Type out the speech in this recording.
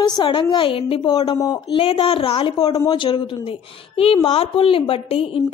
సడన్గా ఎండిపోవడమో లేదా రాలిపోవడమో జరుగుతుంది. ఈ మార్పుల్ని బట్టి.